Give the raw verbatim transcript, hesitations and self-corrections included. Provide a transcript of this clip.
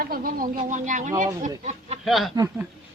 เพิ่นบ่งงยงวางยางมันเนี่ย